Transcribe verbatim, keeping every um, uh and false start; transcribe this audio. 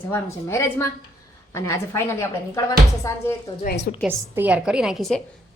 જવાનું છે મેરેજમાં અને આજે ફાઇનલી આપણે નીકળવાનું છે સાંજે. તો જો અહીં સુટકેસ તૈયાર કરી નાખી છે.